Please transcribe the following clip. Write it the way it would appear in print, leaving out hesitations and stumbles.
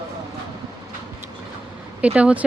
এটা হচ্ছে।